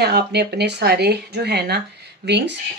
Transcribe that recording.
आपने अपने सारे जो है ना विंग्स।